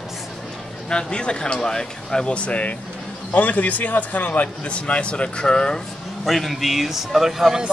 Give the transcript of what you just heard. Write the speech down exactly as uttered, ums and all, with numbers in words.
Now these I kind of like, I will say. Only because you see how it's kind of like this nice sort of curve, or even these other Calvin